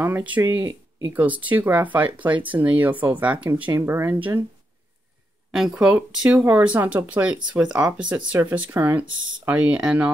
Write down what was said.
Geometry equals two graphite plates in the UFO vacuum chamber engine. End quote. Two horizontal plates with opposite surface currents, i.e.